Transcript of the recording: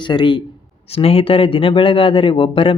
ಸರಿ. ಸ್ನೇಹಿತರೆ, ದಿನ ಬೆಳಗಾದರೆ ಒಬ್ಬರ.